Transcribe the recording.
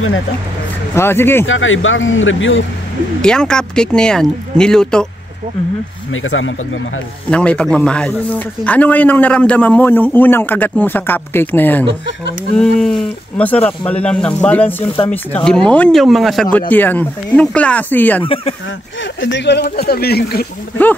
Mo na to? Oh, sige. Kakaiba ang review. Yang cupcake na yan, niluto May kasamang pagmamahal. Ng may pagmamahal. Ano ngayon ang naramdaman mo nung unang kagat mo sa cupcake na yan? Masarap, malinamnam. Balance yung tamis tsaka. Demonyo mga sagot yan. Anong klase yan? Hindi ko alam kung sasabihin ko. Huh!